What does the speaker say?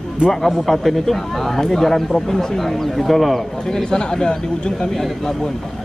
Dua kabupaten itu namanya jalan provinsi gitu loh. Tapi di sana ada di ujung kami ada pelabuhan, Pak.